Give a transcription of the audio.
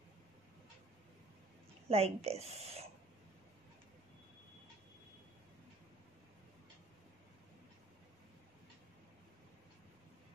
Like this.